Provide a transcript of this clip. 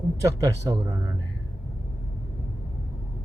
꼼짝달싹을 안 하네.